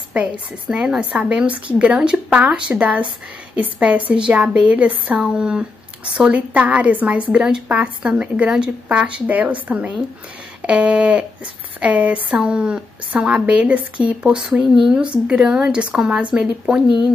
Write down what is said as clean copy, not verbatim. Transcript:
Espécies, né? Nós sabemos que grande parte das espécies de abelhas são solitárias, mas grande parte delas também são abelhas que possuem ninhos grandes, como as meliponines.